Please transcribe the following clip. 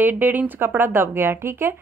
1.5 inch कपड़ा दब गया, ठीक है।